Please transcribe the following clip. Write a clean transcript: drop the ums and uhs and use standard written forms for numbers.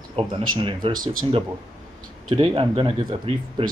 Of the National University of Singapore. Today I'm going to give a brief